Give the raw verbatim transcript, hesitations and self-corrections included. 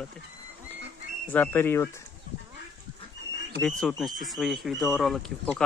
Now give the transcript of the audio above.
За період відсутності своїх відеороликів.